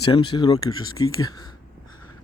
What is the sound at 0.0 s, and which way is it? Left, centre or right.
A man's voice, centre.